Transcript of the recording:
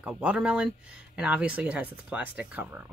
A watermelon, and obviously it has its plastic cover.